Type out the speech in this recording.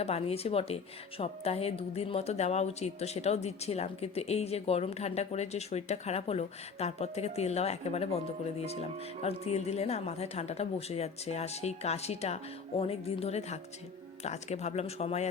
বানিয়েছি বটে, সপ্তাহে দুদিন মতো দেওয়া উচিত, তো সেটাও দিচ্ছিলাম। কিন্তু এই যে গরম ঠান্ডা করে যে শরীরটা খারাপ হলো, তারপর থেকে তেল দেওয়া একেবারে বন্ধ করে দিয়েছিলাম। কারণ তেল দিলে না মাথায় ঠান্ডাটা বসে যাচ্ছে, আর সেই কাশিটা অনেক দিন ধরে থাকছে। তো আজকে ভাবলাম সময়।